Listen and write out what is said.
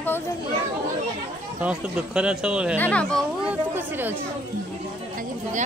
ସମସ୍ତେ ଦୁଃଖରେ ଅଛ? ନା ନା, ବହୁତ ଖୁସିରେ ଅଛି। ଆଜି ପୂଜା।